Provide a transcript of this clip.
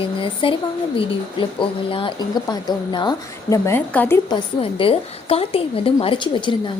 சரி வாங்க வீடியோக்குள்ளே போகலாம். எங்கே பார்த்தோம்னா நம்ம கதிர் பசு வந்து கார்த்தியை வந்து மறைச்சி வச்சுருந்தாங்க.